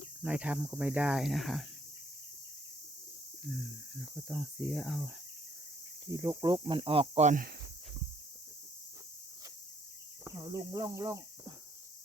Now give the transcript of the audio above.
ไม่ทำก็ไม่ได้นะคะ เราก็ต้องเสียเอา ที่รกๆมันออกก่อน เอาลงล่องล่อง